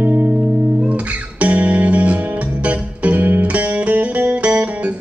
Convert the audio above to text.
(no speech)